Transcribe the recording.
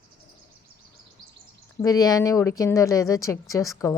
బిర్యానీ ఉడికిందో లేదో చెక్ చేసుకోవాలి.